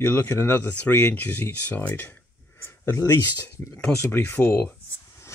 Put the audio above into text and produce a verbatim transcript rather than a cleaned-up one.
You're looking at another three inches each side, at least, possibly four.